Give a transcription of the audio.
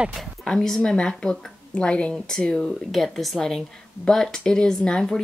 I'm using my MacBook lighting to get this lighting, but it is 9:40.